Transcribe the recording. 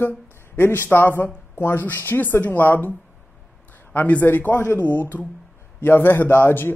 Ele estava com a justiça de um lado, a misericórdia do outro e a verdade.